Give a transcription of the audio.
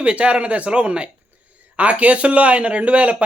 విచారణ దశలో ఉన్నాయి. ఆ కేసుల్లో ఆయన 2000.